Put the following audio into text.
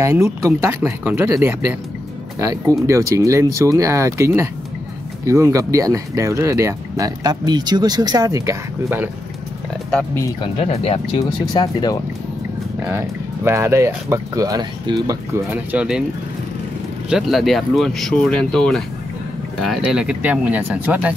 Cái nút công tắc này còn rất là đẹp đấy. Đấy, cụm điều chỉnh lên xuống kính này, gương gập điện này đều rất là đẹp. Đấy, táp bi chưa có xước sát gì cả quý bạn ạ. Đấy, táp bi còn rất là đẹp, chưa có xước sát gì đâu ạ. Đấy. Và đây ạ, bậc cửa này, từ bậc cửa này cho đến rất là đẹp luôn, Sorento này. Đấy, đây là cái tem của nhà sản xuất đấy.